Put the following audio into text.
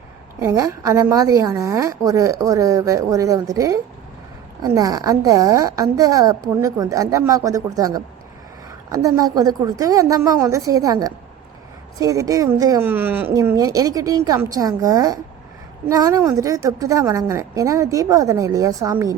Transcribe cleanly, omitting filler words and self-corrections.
ஏங்க அந்த மாதிரியான ஒரு ஒரு ஒரு இதை வந்துட்டு அந்த அந்த அந்த பொண்ணுக்கு வந்து அந்த அம்மாவுக்கு வந்து கொடுத்தாங்க. அந்த அம்மாவுக்கு வந்து கொடுத்து அந்த அம்மா வந்து செய்தாங்க. செய்துட்டு வந்து எனக்கிட்டையும் காமிச்சாங்க. நானும் வந்துட்டு தொட்டு தான் வணங்கினேன். ஏன்னா தீபாராதனை இல்லையா, சாமி.